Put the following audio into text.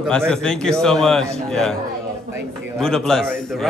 Master, thank you so much. Yeah. Thank you. Buddha bless.